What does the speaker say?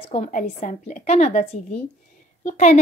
Elle est simple كندا TV القناة.